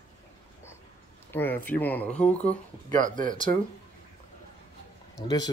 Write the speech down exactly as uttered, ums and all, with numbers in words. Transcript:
And if you want a hookah, got that too. And this is